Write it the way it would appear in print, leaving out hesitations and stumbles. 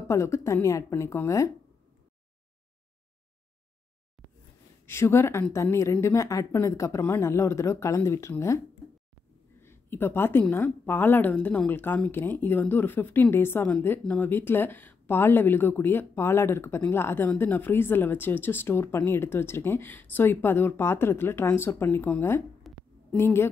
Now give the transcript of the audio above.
அளவுக்கு தண்ணி ஆட் பண்ணிக்கோங்க. சுகர் அண்ட் தண்ணி ரெண்டுமே ஆட் பண்ணதுக்கப்புறமா நல்லா ஒரு தடவை கலந்து விட்டுருங்க. இப்போ பார்த்தீங்கன்னா பாலாடை வந்து நான் உங்களுக்கு காமிக்கிறேன். இது வந்து ஒரு 15 டேஸாக வந்து நம்ம வீட்டில் பாலில் விழுகக்கூடிய பாலாடை இருக்குது பார்த்தீங்களா, அதை வந்து நான் ஃப்ரீசரில் வச்சு வச்சு ஸ்டோர் பண்ணி எடுத்து வச்சுருக்கேன். ஸோ இப்போ அதை ஒரு பாத்திரத்தில் ட்ரான்ஸ்ஃபர் பண்ணிக்கோங்க. நீங்கள்